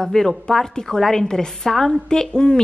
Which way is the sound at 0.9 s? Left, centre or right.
Centre.